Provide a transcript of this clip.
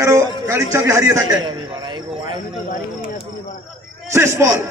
গাড়ির চাবি হারিয়ে থাকে। শেষ বল।